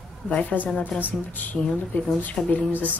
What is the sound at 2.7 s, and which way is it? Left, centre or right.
Speech, right.